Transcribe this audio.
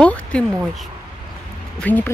Бог ты мой! Вы не